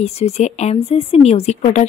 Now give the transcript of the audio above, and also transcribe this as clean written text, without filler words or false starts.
দিছোঁ যে MJC music production.